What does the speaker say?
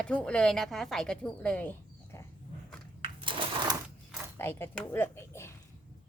ระทุเลยนะคะ ใส่กระทุเลยนะคะ ใส่กระทุเลย